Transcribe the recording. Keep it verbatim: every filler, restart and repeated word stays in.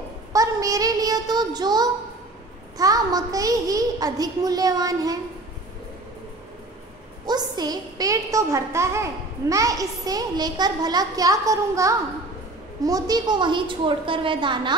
पर मेरे लिए तो जो था मकई ही अधिक मूल्यवान है। उससे पेट तो भरता है, मैं इससे लेकर भला क्या करूँगा। मोती को वहीं छोड़कर वह दाना।